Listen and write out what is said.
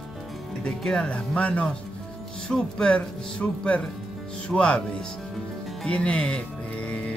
Te quedan las manos súper, súper suaves. Tiene